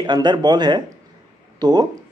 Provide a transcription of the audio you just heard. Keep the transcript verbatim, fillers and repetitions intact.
अंदर बॉल है तो।